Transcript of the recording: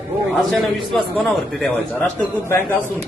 अशाने विश्वास कोणावरती ठेवायचा? राष्ट्रीयकृत बँक असून.